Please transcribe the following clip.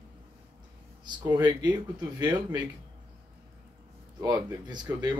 Escorreguei o cotovelo, meio que, ó, visto que eu dei uma